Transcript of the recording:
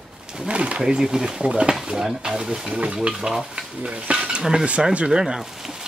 Wouldn't that be crazy if we just pulled a gun out of this little wood box? Yes. I mean, the signs are there now.